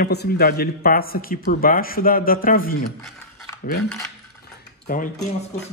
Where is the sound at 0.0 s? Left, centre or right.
Left.